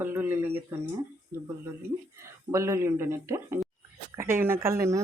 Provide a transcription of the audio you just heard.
ಬಲ್ಲುಳ್ಳಿ ಗೆತ್ತೊನ್ಯ. ಬಳ್ಳುಳ್ಳಿ ಬಳ್ಳುಳ್ಳಿ ಉಂಡು ನೆಟ್. ಕಡೆಯಿನ ಕಲ್ಲನ್ನು.